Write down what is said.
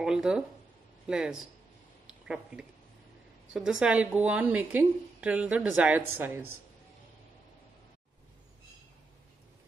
All the layers properly. So this I'll go on making till the desired size.